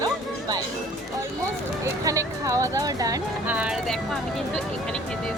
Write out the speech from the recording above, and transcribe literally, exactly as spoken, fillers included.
By. Almost এখানে খাওয়া দাওয়া ডান। আর দেখো, আমি কিন্তু এখানে খেতে।